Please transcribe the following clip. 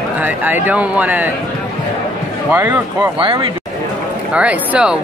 I don't want to. Why are you recording? Why are we doing? All right, so.